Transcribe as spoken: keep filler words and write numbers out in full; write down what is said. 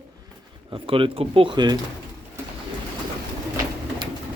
A w korytku puchy.